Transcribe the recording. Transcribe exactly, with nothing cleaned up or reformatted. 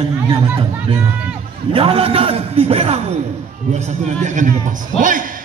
Nyalakan merahmu. Nyalakan merahmu. Dua satu nanti akan dilepas. Baik.